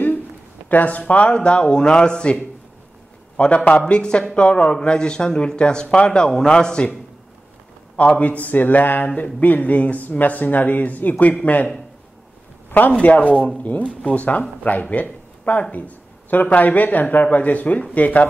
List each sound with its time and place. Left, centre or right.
0.7 s a man's voice: left
3.3 s a man's voice: left
7.9 s a man's voice: left
13.0 s a man's voice: left